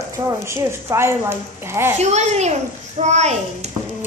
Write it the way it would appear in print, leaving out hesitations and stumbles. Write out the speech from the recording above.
Tori, she was trying like heck. She wasn't even trying.